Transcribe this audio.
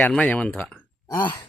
นมาหยังมันเถอะ อ่ะ